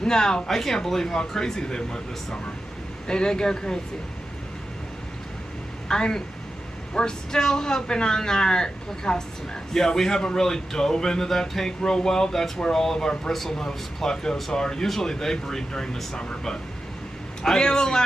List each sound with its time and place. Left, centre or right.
0.0 s speech: centre
3.1 s speech: left
5.9 s a man's voice: centre